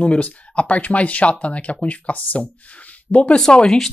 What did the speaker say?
Números, a parte mais chata, né, que é a quantificação. Bom, pessoal, a gente